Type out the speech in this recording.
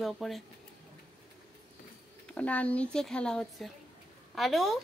ওপরে না, নিচে খেলা হচ্ছে। আলু।